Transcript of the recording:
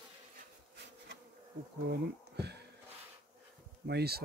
Bu kovanım Mayıs.